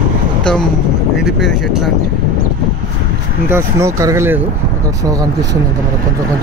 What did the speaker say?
మొత్తం ఎండిపోయిన చెట్లన్నీ, ఇంకా స్నో కరగలేదు. అక్కడ స్నో కనిపిస్తుంది ఇంకా మనకు కొంచెం కొంచెం.